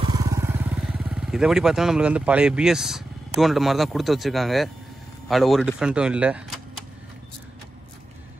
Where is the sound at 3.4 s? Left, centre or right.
Centre.